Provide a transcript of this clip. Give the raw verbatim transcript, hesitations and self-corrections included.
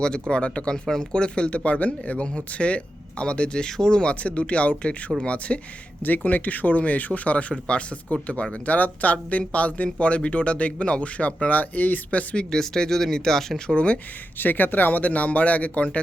যোগাযোগ করে অর্ডারটা কনফার্ম করে ফেলতে পারবেন। এবং হচ্ছে আমাদের যে শোরুম আছে, দুটি আউটলেট শোরুম আছে, যে কোনো একটি শোরুমে এসেও সরাসরি পারচেস করতে পারবেন। যারা চার দিন পাঁচ দিন পরে ভিডিওটা দেখবেন, অবশ্যই আপনারা এই স্পেসিফিক ড্রেসটাই যদি নিতে আসেন শোরুমে, সেক্ষেত্রে আমাদের নাম্বারে আগে কন্ট্যাক্ট।